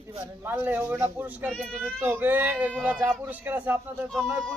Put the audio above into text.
মারলে হবে না, পুরস্কার কিন্তু দিতে হবে। এগুলা যা পুরস্কার আছে আপনাদের জন্য।